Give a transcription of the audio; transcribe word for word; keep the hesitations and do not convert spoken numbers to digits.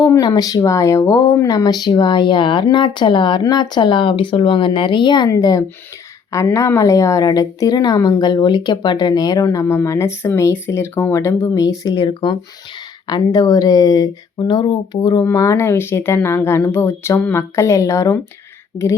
ஓம் நம சிவாய, ஓம் நம சிவாய, அருணாச்சலா அருணாச்சலா அப்படி சொல்லுவாங்க. நிறைய அந்த அண்ணாமலையாரோட திருநாமங்கள் ஒலிக்கப்படுற நேரம் நம்ம மனசு மெய்சிலிர்க்கும், உடம்பு மெய்சிலிர்க்கும். அந்த ஒரு உணர்வு பூர்வமான விஷயத்த நாங்கள் அனுபவித்தோம். மக்கள் எல்லோரும் கிரி.